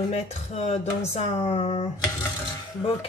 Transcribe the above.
Mettre dans un bocal.